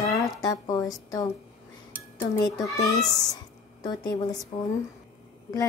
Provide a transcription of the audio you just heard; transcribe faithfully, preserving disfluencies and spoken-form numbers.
Tapos to tomato paste, two tablespoon.